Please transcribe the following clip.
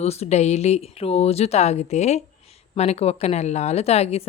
Juice daily రోజు తాగితే మనకు ఒక నెలలు తాగి.